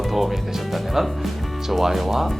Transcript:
도움이 되셨다면 좋아요와